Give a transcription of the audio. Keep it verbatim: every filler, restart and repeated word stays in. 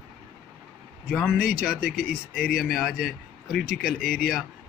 जो हम नहीं चाहते कि इस एरिया में आ जाए, क्रिटिकल एरिया।